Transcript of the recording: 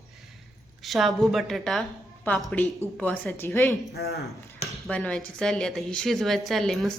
शाबू बटाटा पापडी उपवासाची होय. बनवायची चालली आता, ही शिजवायची चालली मस्त.